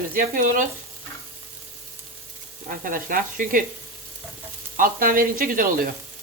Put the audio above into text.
Yapıyoruz. Arkadaşlar, çünkü alttan verince güzel oluyor.